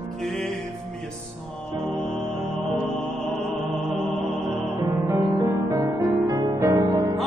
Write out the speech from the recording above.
Give me a song.